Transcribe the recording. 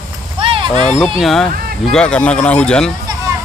Loopnya juga karena kena hujan.